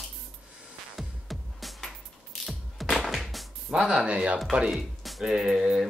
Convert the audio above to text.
まだね、やっぱり、